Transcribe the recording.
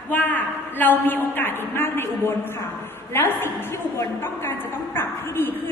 ว่าเรามีโอกาสอีกมากในอุบลค่ะ แล้วสิ่งที่อุบลต้องการจะต้องปรับให้ดีขึ้น